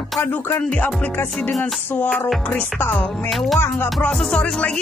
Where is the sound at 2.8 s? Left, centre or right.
Left.